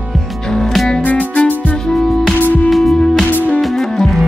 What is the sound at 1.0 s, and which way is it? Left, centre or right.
Music, left.